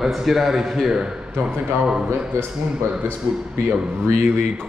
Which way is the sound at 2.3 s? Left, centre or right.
Right.